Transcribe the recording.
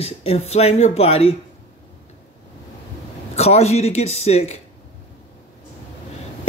Inflame your body, cause you to get sick.